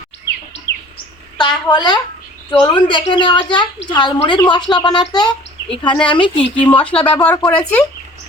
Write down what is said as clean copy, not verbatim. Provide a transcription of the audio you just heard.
তাহলে চলুন দেখে নেওয়া যাক ঝালমুড়ির মশলা বানাতে এখানে আমি কি কি মশলা ব্যবহার করেছি।